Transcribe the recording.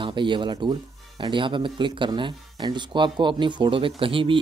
यहाँ पे ये वाला टूल, एंड यहाँ पे हमें क्लिक करना है एंड उसको आपको अपनी फ़ोटो पे कहीं भी